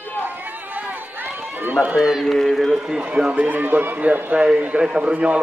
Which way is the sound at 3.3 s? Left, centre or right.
Right.